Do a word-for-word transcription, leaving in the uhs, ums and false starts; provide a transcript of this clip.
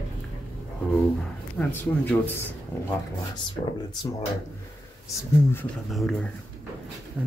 Oh, and Swimming Jaws a lot less, probably it's more smooth of a motor. And